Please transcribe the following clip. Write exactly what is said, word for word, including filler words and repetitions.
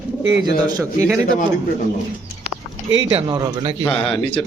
এই যে দর্শক, এখানেই তো এইটা নর হবে নাকি? হ্যাঁ হ্যাঁ, নিচে।